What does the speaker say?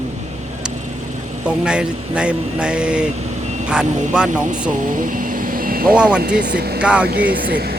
ตรงใน ผ่านหมู่บ้านหนองสูง เพราะว่าวันที่ 19 20